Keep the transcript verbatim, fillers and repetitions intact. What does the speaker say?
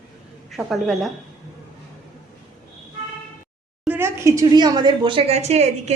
সকালবেলা। বন্ধুরা, খিচুড়ি আমাদের বসে গেছে এদিকে।